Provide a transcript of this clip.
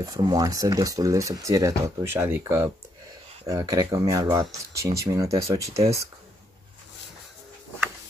Frumoasă, destul de subțire totuși, adică cred că mi-a luat 5 minute să o citesc.